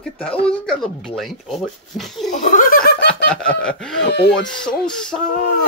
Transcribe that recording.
Look at that. Oh, it's got a little blank. Oh, oh, it's so soft.